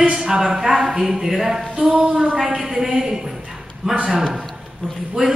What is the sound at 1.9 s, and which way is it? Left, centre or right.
Speech, right.